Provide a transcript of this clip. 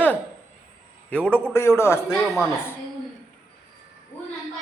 एवढं कुठं एवढं असतंय हो माणूस. ऊन. ऊन आणि.